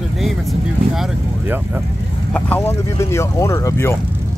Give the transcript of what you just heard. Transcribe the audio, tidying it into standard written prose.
The name, it's a new category. Yeah. How long have you been the owner of Buell?